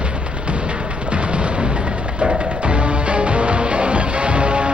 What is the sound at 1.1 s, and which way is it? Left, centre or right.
Music, right.